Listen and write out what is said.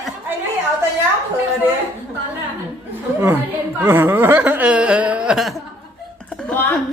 ไอ้นี่เอาแต่ย้ำเผลอดิ ตอนแรกเห็นก่อน เออ บ่